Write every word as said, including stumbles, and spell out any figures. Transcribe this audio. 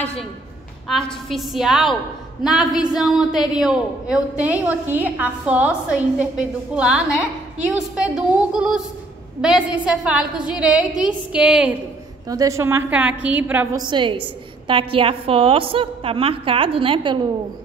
Artificial, na visão anterior, eu tenho aqui a fossa interpeduncular, né? E os pedúnculos mesencefálicos direito e esquerdo. Então, deixa eu marcar aqui para vocês. Tá aqui a fossa, tá marcado, né, pelo...